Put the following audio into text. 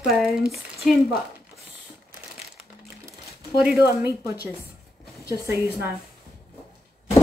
Bones, $10. Porirua Meat Butchers, just so you know.